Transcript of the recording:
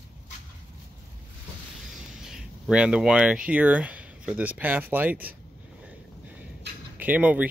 Ran the wire here for this path light. Came over